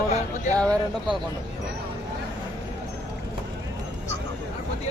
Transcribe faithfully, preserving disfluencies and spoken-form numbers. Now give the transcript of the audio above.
మూడు యాభై రెండు పదకొండు.